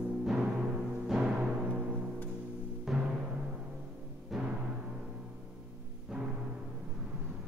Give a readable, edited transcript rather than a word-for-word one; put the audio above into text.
(no speech)